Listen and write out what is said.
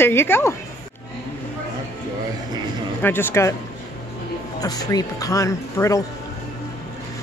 There you go. I just got a free pecan brittle.